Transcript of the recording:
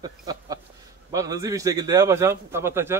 Bak hızlı bir şekilde yapacağım, kapatacağım.